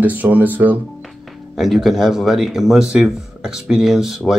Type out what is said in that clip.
This drone as well, and you can have a very immersive experience while